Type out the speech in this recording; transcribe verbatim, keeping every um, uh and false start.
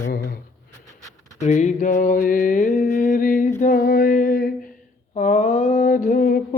হৃদয়ে হৃদয়ে আধ।